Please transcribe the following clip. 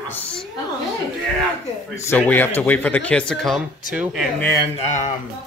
Okay. So we have to wait for the kids to come too? And then.